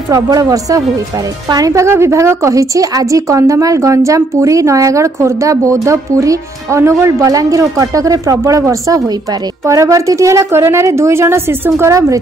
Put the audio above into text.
ପ୍ରବଳ ବର୍ଷା ହୋଇପାରେ। ପାଣିପାଗ ବିଭାଗ କହିଛି, ଆଜି କନ୍ଧମାଳ, ଗଞ୍ଜାମ, ପୁରୀ, ନୟାଗଡ଼, ଖୋର୍ଦ୍ଧା, ବୌଦ୍ଧ, ପୁରୀ, ଅନୁଗୁଳ, ବଲାଙ୍ଗୀର ଓ କଟକରେ ପ୍ରବଳ ବର୍ଷା ହୋଇପାରେ। ପରବର୍ତ୍ତୀଟି ହେଲା, କରୋନାରେ 2 ଜଣ ଶିଶୁଙ୍କର ମୃତ୍ୟୁ।